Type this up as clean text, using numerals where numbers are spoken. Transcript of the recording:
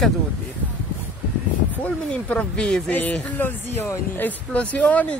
Caduti. Fulmini improvvisi. Esplosioni. Esplosioni.